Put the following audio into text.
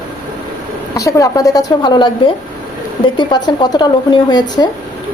আশা করি আপনাদের কাছেও ভালো লাগবে। দেখতেই পাচ্ছেন কতটা লোভনীয় হয়েছে।